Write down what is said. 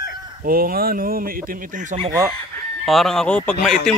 Oo nga no, may itim-itim sa mukha. Parang ako pag maitim.